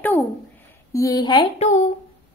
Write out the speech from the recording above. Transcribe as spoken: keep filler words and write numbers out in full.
To. ये है to.